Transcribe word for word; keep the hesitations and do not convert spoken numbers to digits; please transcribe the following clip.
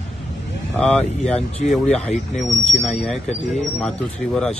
अ, यांची एवढी हाईट नाही, उंची नाही आहे, कधी मातोश्रीवर.